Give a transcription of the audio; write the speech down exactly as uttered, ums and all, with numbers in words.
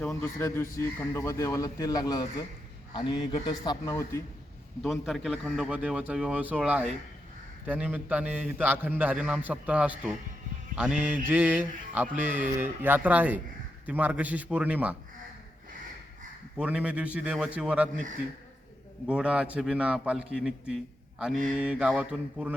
ठेवून दुसऱ्या दिवशी खंडोबा देवाला तेल लागलं जातं आणि घटस्थापना होती. दोन तारखेला खंडोबा देवाचा विवाह सोहळा आहे. त्यानिमित्ताने इथं अखंड हरिनाम सप्ताह असतो आणि जे आपले यात्रा आहे ती मार्गशीर्ष पौर्णिमा, पौर्णिमे दिवशी देवाची वरात निघती, घोडा, छबिना, पालखी निघती आणि गावातून पूर्ण.